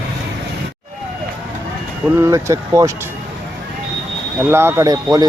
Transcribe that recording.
Full check post, ಎಲ್ಲ ಕಡೆ police.